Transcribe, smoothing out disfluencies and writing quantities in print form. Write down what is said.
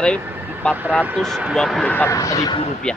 Rp424.000.